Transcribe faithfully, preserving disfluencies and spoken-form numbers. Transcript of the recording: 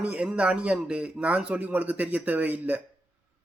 அணி எந்த அணி என்று நான் சொல்லி உங்களுக்கு தெரிய தேவையில்லை.